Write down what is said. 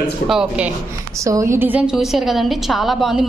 Okay, so ఈ design చూసారు కదండి, చాలా బాగుంది.